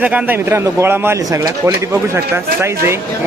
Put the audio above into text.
कांदा आहे मित्रांनो, गोळा माल आहे सगळा. क्वालिटी बघू शकता, साईज आहे.